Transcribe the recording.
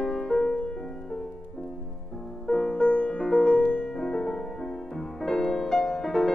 (no speech)